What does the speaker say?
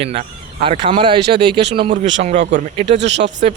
না। আর খামারে আইসা দেখে শুনে মুরগি সংগ্রহ করবেন, এটা হচ্ছে সবচেয়ে।